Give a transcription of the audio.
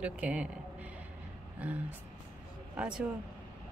이렇게 아주.